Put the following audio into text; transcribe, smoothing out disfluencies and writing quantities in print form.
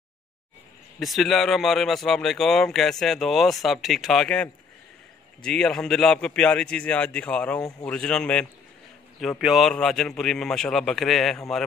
बिस्मिल्लाहिर्रहमानिर्रहीम, अस्सलाम वालेकुम। कैसे हैं दोस्त, सब ठीक ठाक हैं जी? अल्हम्दुलिल्लाह। आपको प्यारी चीज़ें आज दिखा रहा हूँ ओरिजिनल में, जो प्योर राजनपुरी में माशाल्लाह बकरे हैं हमारे।